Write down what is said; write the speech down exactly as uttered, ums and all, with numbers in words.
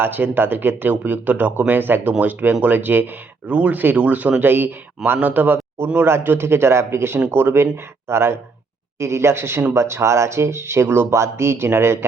আছেন, তাদের ক্ষেত্রে উপযুক্ত ডকুমেন্টস, একদম ওয়েস্ট বেঙ্গলের যে রুলস, সেই রুলস অনুযায়ী মান্যতা পাবে। অন্য রাজ্য থেকে যারা অ্যাপ্লিকেশন করবেন, তারা যে রিল্যাক্সেশন বা ছাড় আছে সেগুলো বাদ দিয়ে জেনারেল।